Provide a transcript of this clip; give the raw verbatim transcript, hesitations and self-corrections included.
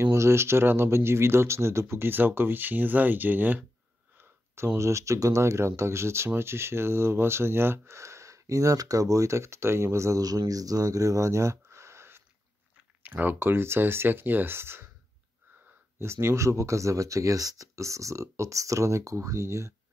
I może jeszcze rano będzie widoczny, dopóki całkowicie nie zajdzie, nie? To może jeszcze go nagram, także trzymajcie się, do zobaczenia i narka, bo i tak tutaj nie ma za dużo nic do nagrywania. A okolica jest jak jest. Więc nie muszę pokazywać, jak jest z, z, od strony kuchni, nie?